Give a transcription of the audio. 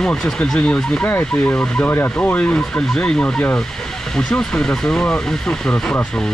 Вообще скольжение возникает, и вот говорят, ой, скольжение, вот я учился, когда своего инструктора спрашивал.